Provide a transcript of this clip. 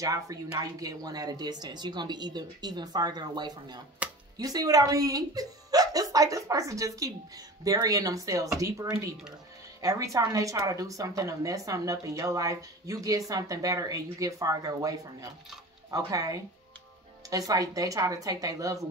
Job for you. Now you get one at a distance. You're going to be even farther away from them. You see what I mean? It's like this person just keep burying themselves deeper and deeper. Every time they try to do something or mess something up in your life, you get something better and you get farther away from them. Okay? It's like they try to take their love.